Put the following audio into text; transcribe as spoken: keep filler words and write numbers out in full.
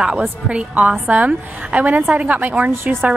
That was pretty awesome. I went inside and got my orange juice already.